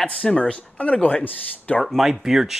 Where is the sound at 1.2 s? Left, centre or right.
Left.